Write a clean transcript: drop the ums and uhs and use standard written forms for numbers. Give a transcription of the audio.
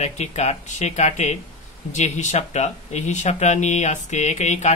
একটি কার্ড, সে কার্ডের যে হিসাবটা, এই হিসাবটা নিয়ে আজকে এই।